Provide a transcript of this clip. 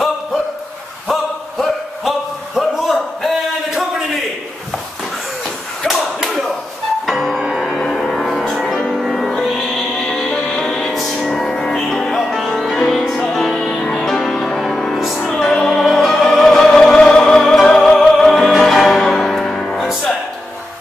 Up, up, up, up, up, more, and accompany me. Come on, here we go. To reach the upper reach of the star. And set.